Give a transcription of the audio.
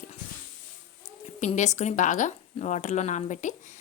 పిండేసుకుని బాగా వాటర్లో నానబెట్టి.